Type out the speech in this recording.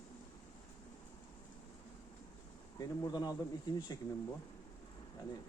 Benim buradan aldığım ikinci çekimim bu. Yani.